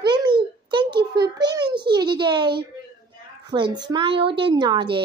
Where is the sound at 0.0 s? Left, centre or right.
Centre.